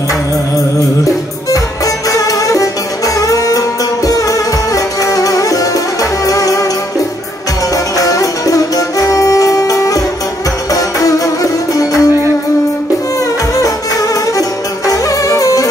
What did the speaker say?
(no speech)